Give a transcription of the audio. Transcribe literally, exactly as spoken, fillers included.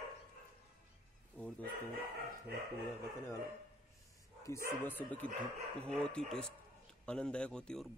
और दोस्तों मैं आपको बताने वाला हूँ कि सुबह सुबह की धूप बहुत ही टेस्ट आनंददायक होती है और।